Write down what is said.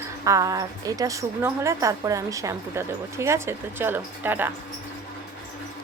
আর এটা শুকনো হলে তারপরে আমি শ্যাম্পুটা দেবো, ঠিক আছে? তো চলো, টাটা।